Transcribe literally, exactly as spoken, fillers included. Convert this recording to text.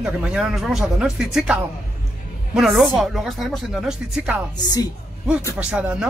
Que mañana nos vamos a Donosti, chica. Bueno, luego, sí. Luego estaremos en Donosti, chica. Sí. Uf, qué pasada, ¿no?